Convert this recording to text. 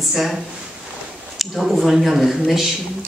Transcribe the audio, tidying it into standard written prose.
Do uwolnionych myśli.